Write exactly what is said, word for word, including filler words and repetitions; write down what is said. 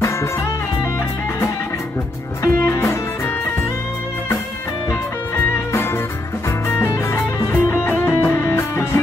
(no speech)